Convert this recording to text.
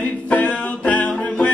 He fell down and went.